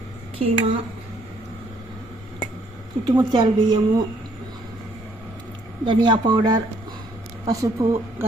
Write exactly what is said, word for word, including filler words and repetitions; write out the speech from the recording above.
కీమా, చిట్టి ముత్యాల బియ్యము, ధనియా పౌడర్, పసుపు.